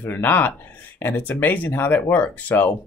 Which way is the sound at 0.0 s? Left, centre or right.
Left.